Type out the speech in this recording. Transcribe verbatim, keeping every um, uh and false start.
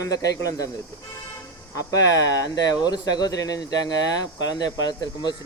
அந்த கை குழந்தை இருந்திருக்கு. அப்போ அந்த ஒரு சகோதரி என்ன செஞ்சிட்டாங்க, குழந்தைய படுத்திருக்கும்போது.